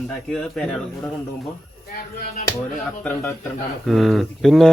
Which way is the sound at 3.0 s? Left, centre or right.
Centre.